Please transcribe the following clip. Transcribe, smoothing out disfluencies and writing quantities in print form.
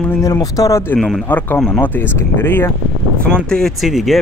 من المفترض انه من أرقى مناطق اسكندرية في منطقة سيدي جابر.